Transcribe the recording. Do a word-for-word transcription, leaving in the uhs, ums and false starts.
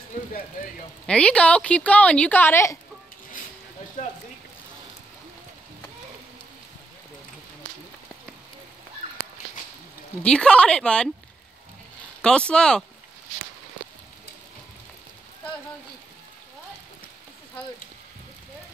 Move that. There you go. There you go. Keep going. You got it. Nice job, Zeke. You got it, bud. Go slow. What? This is hard.